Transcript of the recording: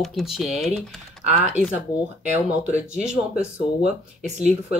Quintieri. A Isabor é uma autora de João Pessoa. Esse livro foi